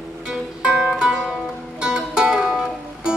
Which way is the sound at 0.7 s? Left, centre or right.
Centre.